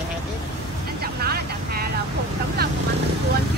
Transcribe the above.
Anh Trọng nói là Trọng Hà là phục tấm lòng của mạnh thường quân.